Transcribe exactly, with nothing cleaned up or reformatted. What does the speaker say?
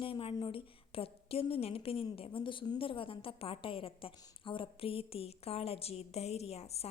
ಮಾಡಿ ನೋಡಿ, ಪ್ರತಿಯೊಂದು ನೆನಪಿನ ಹಿಂದೆ ಒಂದು ಸುಂದರವಾದಂಥ ಪಾಠ ಇರುತ್ತೆ. ಅವರ ಪ್ರೀತಿ, ಕಾಳಜಿ, ಧೈರ್ಯ.